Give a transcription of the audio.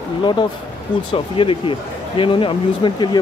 Lot of cool stuff. ये देखिए, ये इन्होंने अम्यूज़मेंट के लिए।